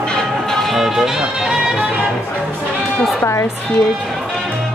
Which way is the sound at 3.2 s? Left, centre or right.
Left.